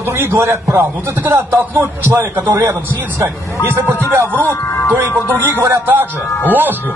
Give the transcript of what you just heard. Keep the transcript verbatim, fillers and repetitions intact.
Другие говорят правду. Вот это когда толкнуть человека, который рядом сидит, и сказать, если про тебя врут, то и про другие говорят так же, ложью.